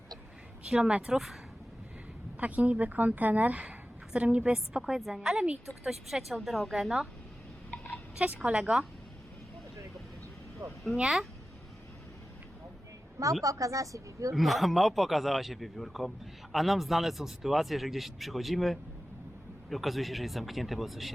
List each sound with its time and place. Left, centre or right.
0.7 s a woman's voice: centre
1.1 s a man's voice: centre
2.4 s a woman's voice: right; by 6.9 s centre
8.4 s a woman's voice: centre
10.6 s speech: right
11.0 s a woman's voice: centre
13.4 s speech: right
14.3 s a man's voice: centre